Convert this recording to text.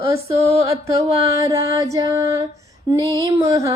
असो अथवा राजा, नेम.